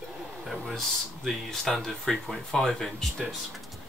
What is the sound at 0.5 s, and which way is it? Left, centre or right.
Speech, centre.